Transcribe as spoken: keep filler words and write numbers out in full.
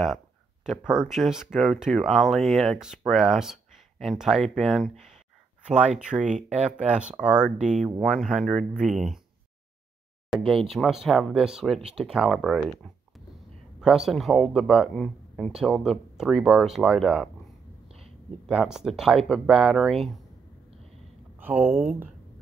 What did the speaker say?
Up. To purchase, go to AliExpress and type in Flytree F S R D one hundred V. A gauge must have this switch to calibrate. Press and hold the button until the three bars light up. That's the type of battery. Hold.